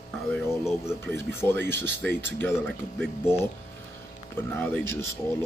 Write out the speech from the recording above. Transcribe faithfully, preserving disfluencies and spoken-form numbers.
Now they're all over the place. Before they used to stay together like a big ball, but now they just all